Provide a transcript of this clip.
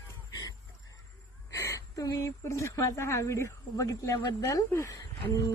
तुम्ही पूर्ण माझा हा व्हिडिओ बघितल्याबद्दल आणि.